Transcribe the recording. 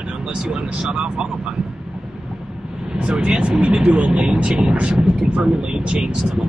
Unless you want to shut off autopilot. So it's asking me to do a lane change, confirm a lane change to the